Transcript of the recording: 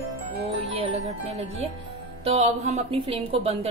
वो ये अलग हटने लगी है। तो अब हम अपनी फ्लेम को बंद कर।